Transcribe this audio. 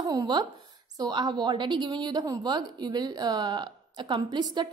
Homework. So I have already given you the homework. You will accomplish the